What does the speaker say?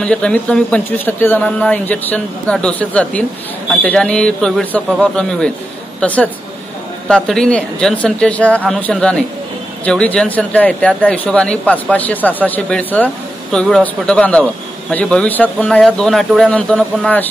म्हणजे कमीत कमी 25% जणांना इंजेक्शन डोसेस जातील आणि त्याच्याने कोविडचा प्रभाव कमी होईल. तसंच तातडीने जनसंख्येच्या अनुषंगाने जेवढी जनसंख्या आहे त्या त्या हिशोबाने 500-500, 600-600 बेडचं कोविड हॉस्पिटल बांधावं. म्हणजे भविष्यात पुन्हा या 2 आठवड्यानंतर पुन्हा.